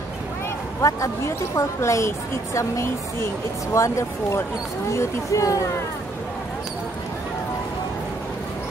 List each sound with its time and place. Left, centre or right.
0.7 s a woman's voice: left